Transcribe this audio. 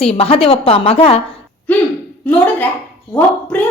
ಮಹದೇವಪ್ಪ ಮಗ. ನೋಡಿದ್ರೆ ಒಬ್ರೇ.